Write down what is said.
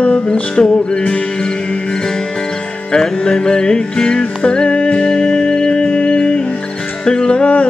Loving story, and they make you think they love.